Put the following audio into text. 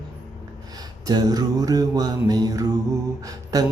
จะรู้หรือว่าไม่รู้ตั้ง